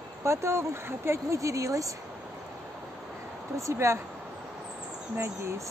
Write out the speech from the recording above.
Потом опять материлась про себя, надеюсь.